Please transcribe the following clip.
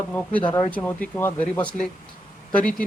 नोकरी धरावायची नव्हती किंवा घरी बसले तरी ती.